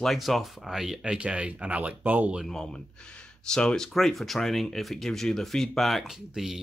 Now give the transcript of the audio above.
Legs off, aka an Alec Bowling moment. So it's great for training if it gives you the feedback, the